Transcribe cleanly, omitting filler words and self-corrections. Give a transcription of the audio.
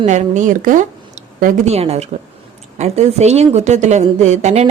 நேரங்களையும் இருக்க தகுதியானவர்கள். அடுத்தது செய்யும் குற்றத்தில் வந்து தண்டனை.